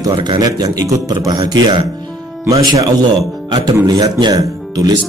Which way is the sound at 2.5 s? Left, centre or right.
Right.